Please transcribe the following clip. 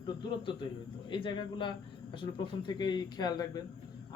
একটু দূরত্ব তৈরি হতো। এই জায়গাগুলা আসলে প্রথম থেকেই খেয়াল রাখবেন।